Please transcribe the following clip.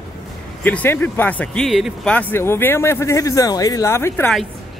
Que ele sempre passa aqui, ele passa, eu vou vir amanhã fazer revisão. Aí ele lava e traz.